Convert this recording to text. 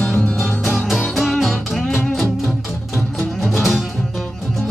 (no speech)